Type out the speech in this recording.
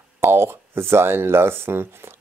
auch sein lassen.